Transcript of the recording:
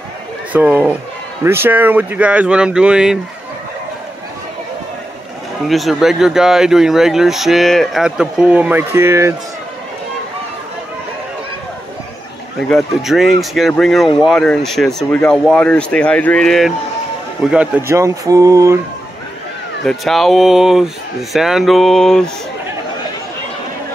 So I'm just sharing with you guys what I'm doing. I'm just a regular guy doing regular shit at the pool with my kids. I got the drinks. You got to bring your own water and shit. So we got water, stay hydrated. We got the junk food, the towels, the sandals.